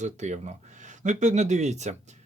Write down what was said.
Позитивно. Ну, відповідно, дивіться.